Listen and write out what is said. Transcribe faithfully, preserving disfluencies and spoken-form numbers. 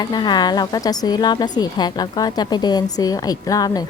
นะคะ เราก็จะซื้อรอบละสี่แพ็คแล้วก็จะไปเดินซื้ออีกรอบหนึ่ง